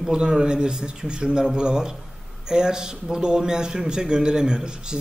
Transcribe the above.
Buradan öğrenebilirsiniz. Tüm sürümler burada var. Eğer burada olmayan sürüm ise gönderemiyordur. Siz